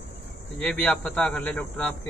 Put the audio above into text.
तो ये भी आप पता कर ले डॉक्टर आपके।